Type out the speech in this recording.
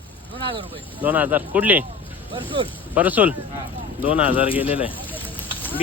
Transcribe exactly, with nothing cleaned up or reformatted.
दोन हजार रुपये. दोन हजार. कुठली? परसूल. परसूल. दोन हजार गेलेलं आहे.